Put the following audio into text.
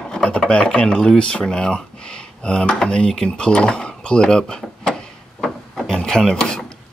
At the back end loose for now, and then you can pull it up and kind of